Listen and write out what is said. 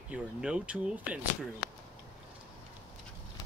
Your no-tool fin screw.